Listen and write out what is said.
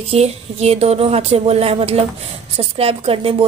देखिए ये दोनों हाथ से बोल रहा है, मतलब सब्सक्राइब करने बोल।